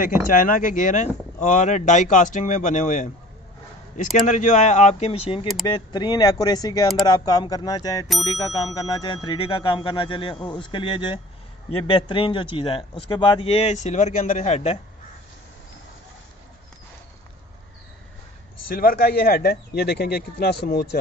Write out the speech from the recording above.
देखें चाइना के गियर हैं और डाई कास्टिंग में बने हुए हैं। इसके अंदर जो है आपकी मशीन की बेहतरीन एक्यूरेसी के अंदर आप काम करना चाहें, 2D का काम करना चाहें, 3D का काम करना चाहें, उसके लिए जो है ये बेहतरीन जो चीज़ है। उसके बाद ये सिल्वर के अंदर हेड है, सिल्वर का ये हेड है, ये देखेंगे कितना स्मूथ चल।